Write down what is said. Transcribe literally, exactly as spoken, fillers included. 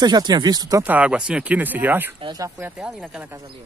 Você já tinha visto tanta água assim aqui nesse riacho? Ela já foi até ali naquela casa ali.